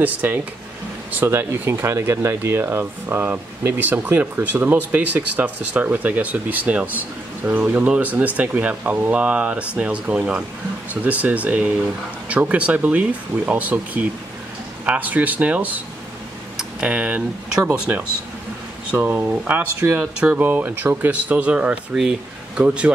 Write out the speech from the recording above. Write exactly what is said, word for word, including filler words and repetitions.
This tank so that you can kind of get an idea of uh, maybe some cleanup crew. So the most basic stuff to start with, I guess, would be snails. So you'll notice in this tank we have a lot of snails going on. So this is a Trochus, I believe. We also keep Astrea snails and Turbo snails. So Astrea, Turbo, and Trochus, those are our three go-to.